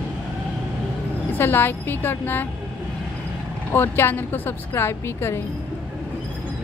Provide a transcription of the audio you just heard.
इसे लाइक भी करना है और चैनल को सब्सक्राइब भी करें।